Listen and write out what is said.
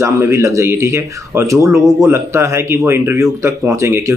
में भी लग जाइए, ठीक है। और जो लोगों को लगता है कि वो इंटरव्यू तक पहुंचेंगे, क्योंकि